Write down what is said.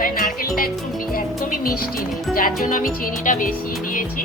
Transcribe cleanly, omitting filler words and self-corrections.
তাই নারকেলটা একটু একদমই মিষ্টি নেই, যার জন্য আমি চিনিটা বেশি দিয়েছি।